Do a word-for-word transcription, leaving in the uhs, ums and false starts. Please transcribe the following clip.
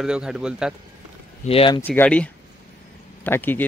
देव घाट बोलतात. ही आहे आमची गाडी, टाकी केली.